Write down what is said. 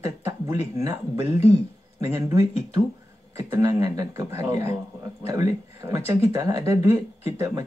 Tak boleh nak beli dengan duit itu ketenangan dan kebahagiaan. Tak boleh. Macam kita lah ada duit, kita.